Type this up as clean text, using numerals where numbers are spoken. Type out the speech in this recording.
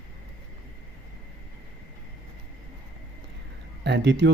দ্বিতীয়।